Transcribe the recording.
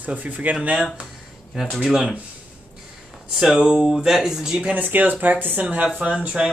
So if you forget them now, you're gonna have to relearn them. So that is the G pentascales. Practice them, have fun, try